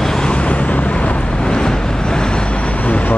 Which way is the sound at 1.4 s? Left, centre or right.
Left.